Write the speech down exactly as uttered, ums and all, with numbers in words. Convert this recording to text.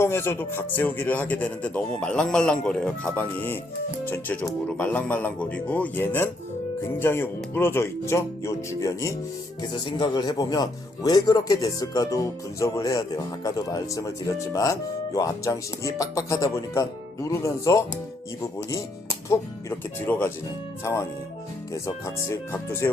에서도 각 세우기를 하게 되는데 너무 말랑말랑거려요. 가방이 전체적으로 말랑말랑거리고 얘는 굉장히 우그러져 있죠. 요 주변이. 그래서 생각을 해보면 왜 그렇게 됐을까도 분석을 해야 돼요. 아까도 말씀을 드렸지만 요 앞장식이 빡빡하다 보니까 누르면서 이 부분이 푹 이렇게 들어가지는 상황이에요. 그래서 각, 각도 세우기.